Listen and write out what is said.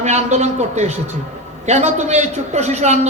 আমি আন্দোলন করতে এসেছি, কেন তুমি এই ছোট্ট শিশু আন্দোলন?